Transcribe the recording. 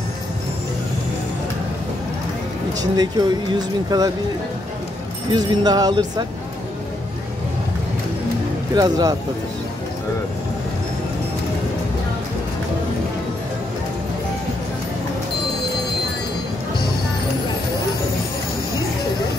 İçindeki o 100 bin kadar bir 100 bin daha alırsak biraz rahatlatır. Evet.